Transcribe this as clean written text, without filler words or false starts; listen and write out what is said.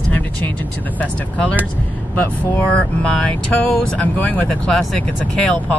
Time to change into the festive colors. But for my toes, I'm going with a classic. It's a kale.